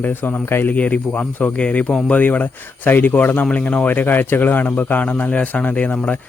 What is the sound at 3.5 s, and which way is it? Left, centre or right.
Speech, left.